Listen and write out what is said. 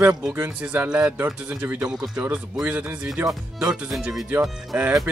Ve bugün sizlerle 400. videomu kutluyoruz. Bu izlediğiniz video 400. video.